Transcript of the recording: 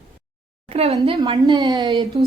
சர்க்கரை வந்து மண் தூசி.